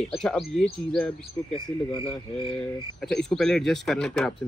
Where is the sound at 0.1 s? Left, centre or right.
Centre.